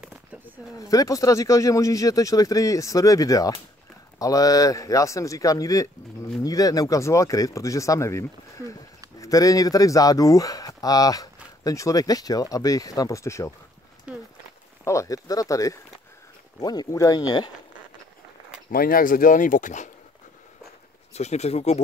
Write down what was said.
Filip Postra říkal, že je možný, že to je člověk, který sleduje videa, ale já jsem říkám, nikdy, nikde neukazoval kryt, protože sám nevím, který je někde tady vzadu a ten člověk nechtěl, abych tam prostě šel. Ale je to teda tady. Oni údajně mají nějak zadělaný okna. Což mě před chvilkou.